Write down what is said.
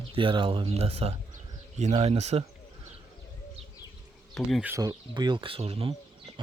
Diğer albümde ise yine aynısı. Bu yılki sorunum.